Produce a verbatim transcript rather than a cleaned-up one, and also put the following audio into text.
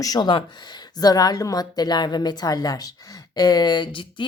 Olan zararlı maddeler ve metaller e, ciddi.